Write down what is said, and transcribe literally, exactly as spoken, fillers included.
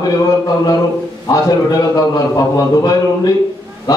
ఇవ్వగలుగుతా ఉన్నారు, ఆశలు పెట్టగలుగుతా ఉన్నారు. పాపం దుబాయ్లో ఉండి.